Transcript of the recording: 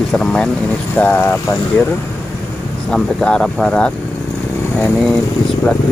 Cermen ini sudah banjir sampai ke arah barat. Ini di sebelah kiri.